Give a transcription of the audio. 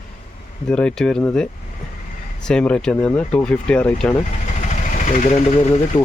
ഇത് റേറ്റ് വരുന്നത് same rate തന്നെയാണ്, 250 ആ റേറ്റാണ്. ഇത് രണ്ടും വരുന്നത്.